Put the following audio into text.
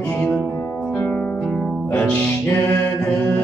We śnie.